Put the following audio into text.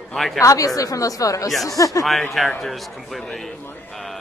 My character, Obviously from those photos. Yes, my character is completely.